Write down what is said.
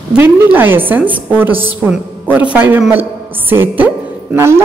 Vanilla essence ஒரு spoon, ஒரு 5 ml சேர்த்து நல்லா.